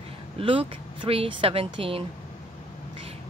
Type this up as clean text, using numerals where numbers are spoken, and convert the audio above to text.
Luke 3:17.